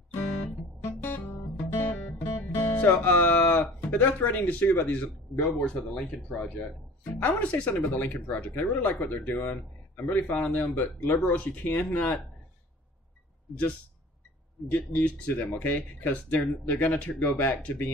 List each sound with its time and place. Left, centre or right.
0.1 s guitar: left
2.3 s music: left
3.9 s speech: left
14.7 s speech: left